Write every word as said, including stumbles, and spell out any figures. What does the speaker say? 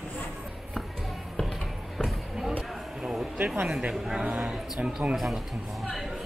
이런 옷들 파는 데구나. 전통 의상 같은 거.